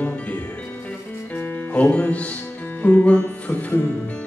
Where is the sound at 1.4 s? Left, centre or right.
Left.